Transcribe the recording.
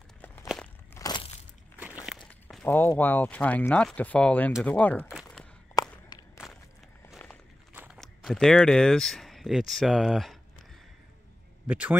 All while trying not to fall into the water. But there it is. It's between.